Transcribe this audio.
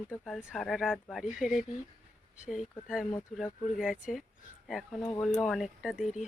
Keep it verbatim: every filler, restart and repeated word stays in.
তো কাল সারা রাত বাড়ি ফেরেনি, সেই কোথায় মথুরাপুর গেছে, এখনও বললো অনেকটা দেরি।